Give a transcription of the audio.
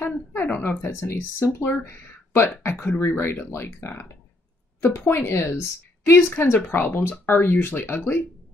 10. I don't know if that's any simpler, but I could rewrite it like that. The point is, these kinds of problems are usually ugly.